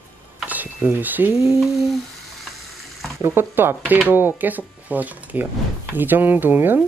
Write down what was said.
지그시 이것도 앞뒤로 계속 구워줄게요. 이 정도면.